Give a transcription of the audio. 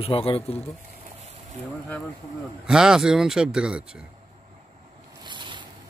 সহকারে তুলতো। হ্যাঁ, চেয়ারম্যান সাহেব দেখা যাচ্ছে।